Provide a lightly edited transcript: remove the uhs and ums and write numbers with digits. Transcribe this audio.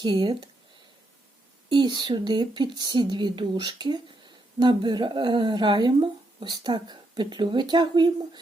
І сюди під ці дві дужки набираємо, ось так петлю витягуємо.